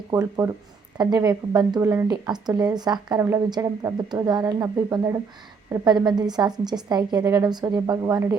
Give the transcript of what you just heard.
కోల్పోరు. తండ్రి వైపు బంధువుల నుండి ఆస్తులు లేదా సహకారం లభించడం, ప్రభుత్వ ద్వారా లబ్ధి పొందడం, మరి 10 మందిని శాసించే స్థాయికి ఎదగడం సూర్య భగవానుడి.